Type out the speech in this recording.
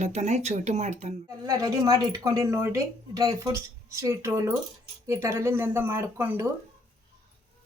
ತನ ಚೋಟು ಮಾಡ್ತಾನೆ. ಎಲ್ಲ ರೆಡಿ ಮಾಡಿ ಇಟ್ಕೊಂಡು ನೋಡಿ, dry fruits sweet roll ಈ ಥರಲಿಂದ ಮಾಡಿಕೊಂಡು.